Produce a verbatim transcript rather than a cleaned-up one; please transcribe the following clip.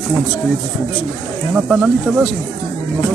Fondos, créditos fondos. Una panalita base, nosotros.